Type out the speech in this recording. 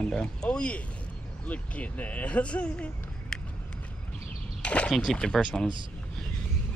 Oh yeah. Look at that. Can't keep the first one. It's